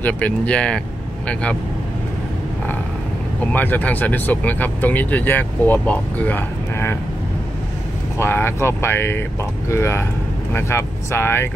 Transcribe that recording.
จะเป็นแยกนะครับ ผมมาจากทางสันติสุขนะครับ ตรงนี้จะแยกปัวบ่อเกลือนะฮะ ขวาก็ไปบ่อเกลือนะครับ ซ้าย